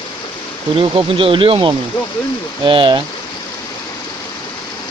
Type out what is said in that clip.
Kuyruğu kopunca ölüyor mu amına? Yok, ölmüyor. Ee.